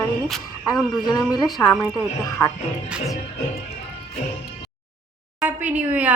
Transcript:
পারিনি। এখন দুজনে মিলে সামনেটা একটু হাঁটতে বেরিয়েছি। Happy new year.